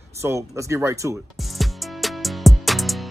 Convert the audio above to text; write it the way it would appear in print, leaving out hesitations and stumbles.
So let's get right to it.